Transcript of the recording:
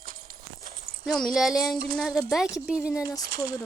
Bilmiyorum, ilerleyen günlerde belki bir win'e nasip olurum.